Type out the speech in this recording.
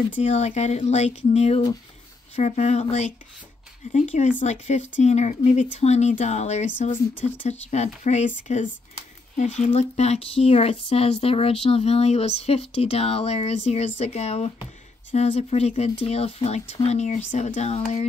Deal. I got it like new for about like, I think it was like $15 or maybe $20. So it wasn't such a bad price, because if you look back here, it says the original value was $50 years ago. So that was a pretty good deal for like 20 or so dollars.